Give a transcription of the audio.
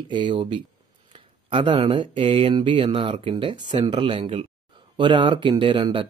AOB. അതാണ് ANB എന്ന ആർക്കിന്റെ central angle. ഒരാർക്കിന്റെ രണ്ടറ്റ.